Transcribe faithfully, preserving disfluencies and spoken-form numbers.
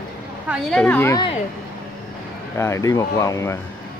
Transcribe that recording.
Tự nhiên. Rồi đi một vòng.